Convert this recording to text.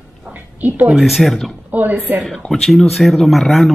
Y pollo. O de cerdo. O de cerdo. Cochino, cerdo, marrano.